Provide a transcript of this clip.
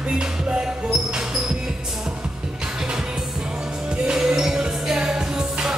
Be the blackboard, you can be the top, and I can be the ball. Yeah, the sky too far.